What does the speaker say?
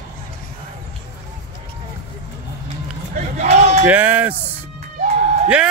Yes.